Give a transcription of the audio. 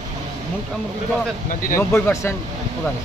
মোটামুটি তো 90% পুরা গেছে।